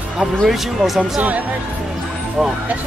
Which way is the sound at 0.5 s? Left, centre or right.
Centre.